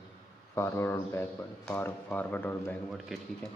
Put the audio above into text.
Forward और backward, forward और backward के, ठीक है।